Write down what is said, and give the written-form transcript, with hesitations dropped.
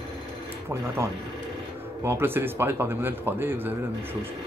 Pour les 20 ans à venir. Vous remplacez les sprites par des modèles 3D et vous avez la même chose.